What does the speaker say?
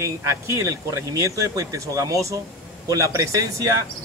Aquí en el corregimiento de Puente Sogamoso, con la presencia